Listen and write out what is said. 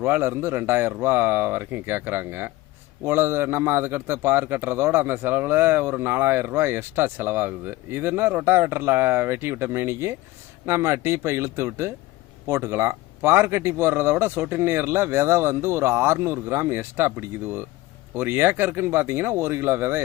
ரூபாயிலேருந்து 2000 ரூபா வரைக்கும் கேட்குறாங்க. உழவு நம்ம அதுக்கடுத்து பார் கட்டுறதோட அந்த செலவில் ஒரு 4000 ரூபா எக்ஸ்ட்ரா செலவாகுது. இதுன்னா ரொட்டாவேட்டரில் வெட்டி விட்ட மேனிக்கு நம்ம டீப்பை இழுத்து விட்டு போட்டுக்கலாம். பார் கட்டி போடுறத விட சொட்டு நீரில் விதை வந்து ஒரு 600 கிராம் எக்ஸ்ட்ரா பிடிக்குது. ஒரு ஏக்கருக்குன்னு பார்த்தீங்கன்னா 1 கிலோ விதை.